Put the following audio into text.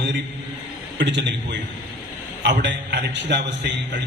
പിടിച്ചു നിൽക്കുകയാണ്. അവിടെ അരക്ഷിതാവസ്ഥയിൽ കഴിഞ്ഞു.